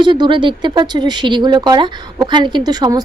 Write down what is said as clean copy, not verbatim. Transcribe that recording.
কিছু দূরে দেখতে পাচ্ছ যে সিঁড়িগুলো করা, ওখানে কিন্তু সমস্ত।